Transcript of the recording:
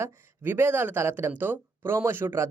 విభేదాలు తలెత్తడంతో promo shoot రద్దు.